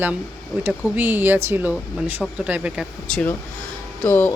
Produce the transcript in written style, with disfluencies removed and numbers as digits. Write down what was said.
ওইটা খুবই ইয়া ছিল, মানে শক্ত টাইপের ক্যাট ফুড ছিল। তো।